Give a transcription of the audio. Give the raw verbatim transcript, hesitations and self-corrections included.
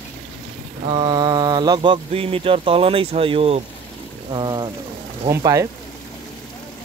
लगभग दुई मिटर तल नै छ यो होम पाइप।